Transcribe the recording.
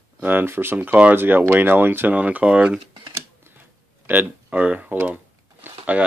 And for some cards, I got Wayne Ellington on a card. Hold on. I got